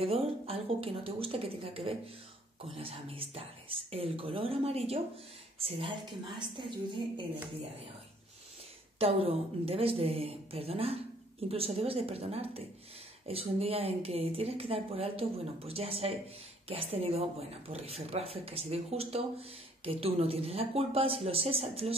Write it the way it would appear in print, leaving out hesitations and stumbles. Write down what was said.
Algo que no te guste que tenga que ver con las amistades. El color amarillo será el que más te ayude en el día de hoy. Tauro, debes de perdonar, incluso debes de perdonarte. Es un día en que tienes que dar por alto, bueno, pues ya sé que has tenido, bueno, por rifirrafes, que ha sido injusto, que tú no tienes la culpa, si lo